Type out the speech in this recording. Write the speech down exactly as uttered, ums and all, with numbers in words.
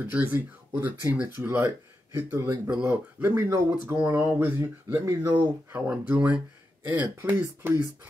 Jersey or the team that you like, hit the link below. Let me know what's going on with you. Let me know how I'm doing. And please, please,